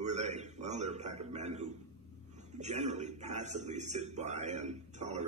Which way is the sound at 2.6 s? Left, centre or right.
Centre.